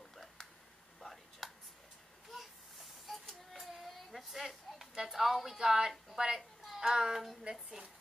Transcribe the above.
But body germs. That's it. That's all we got. But let's see.